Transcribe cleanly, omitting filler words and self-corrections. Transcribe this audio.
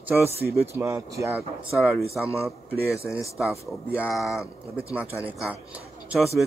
Chelsea bɛtumi atua salaries ama players ne staff, obiara bɛtumi atua ne ka. Chelsea.